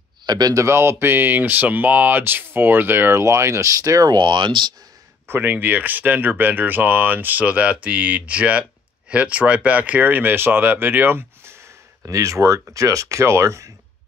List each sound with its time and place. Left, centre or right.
0.3 s speech: right
0.6 s speech: right
4.1 s speech: right
5.3 s speech: right
12.1 s speech: right